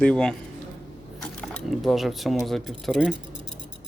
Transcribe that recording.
Диво. Даже в цьому за 1,5.